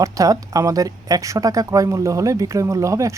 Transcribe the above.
অর্থাৎ আমাদের 100 টাকা ক্রয় মূল্য হলে বিক্রয় মূল্য হবে।